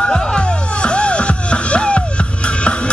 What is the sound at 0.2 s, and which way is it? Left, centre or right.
Music, left.